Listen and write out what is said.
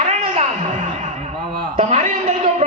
નારાયણદાસ. તમારી અંદર જો.